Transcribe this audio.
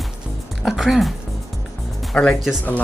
A crown. Or like just a